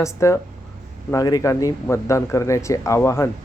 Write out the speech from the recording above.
जास्त नागरिकांनी मतदान करण्याचे आवाहन.